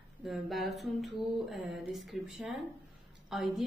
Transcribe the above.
براتون تو description ID.